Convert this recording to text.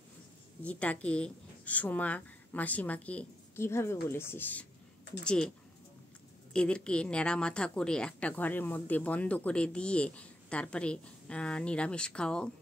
গীতাকে, সোমা মাসিমাকে কিভাবে বলেছিস যে এদেরকে ন্যাড়া মাথা করে একটা ঘরের মধ্যে বন্ধ করে দিয়ে তারপরে নিরামিষ খাওয়াও?